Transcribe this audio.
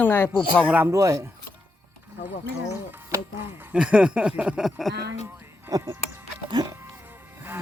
ยังไงปู่พองรำด้วย เขาบอกเขาไม่กล้า อาย